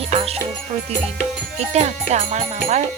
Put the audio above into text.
আসর প্রতিদিন। এটা একটা আমার মামার।